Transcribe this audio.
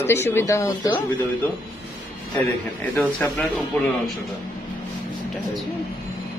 সুবিধা হতো। সুবিধা হতো। এই দেখেন, এটা হচ্ছে আপনার উপরের অংশটা। এটা হচ্ছে।